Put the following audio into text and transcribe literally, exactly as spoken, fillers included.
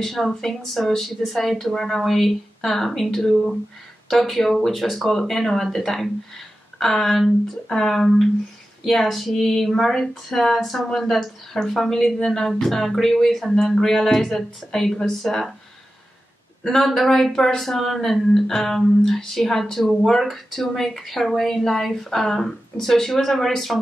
Thing, so she decided to run away um, into Tokyo, which was called Eno at the time. And um, yeah, she married uh, someone that her family didn't ag- agree with, and then realized that it was uh, not the right person, and um, she had to work to make her way in life. Um, so she was a very strong